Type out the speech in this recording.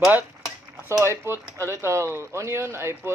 But so I put a little onion, I put